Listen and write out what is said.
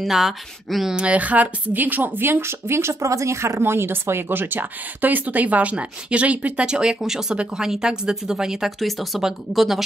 Na większe wprowadzenie harmonii do swojego życia. To jest tutaj ważne. Jeżeli pytacie o jakąś osobę, kochani, tak, zdecydowanie tak, tu jest osoba godna.